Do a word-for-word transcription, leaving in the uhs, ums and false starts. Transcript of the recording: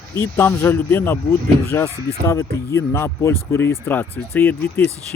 І там вже людина буде вже собі ставити її на польську реєстрацію. Це є дві тисячі.